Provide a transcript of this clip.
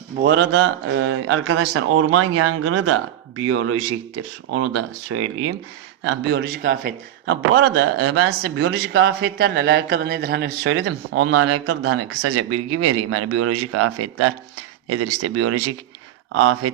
Bu arada arkadaşlar orman yangını da biyolojiktir. Onu da söyleyeyim. Ha, biyolojik afet. Ha, bu arada ben size biyolojik afetlerle alakalı nedir hani söyledim. Onunla alakalı da hani kısaca bilgi vereyim. Hani biyolojik afetler nedir işte biyolojik afet.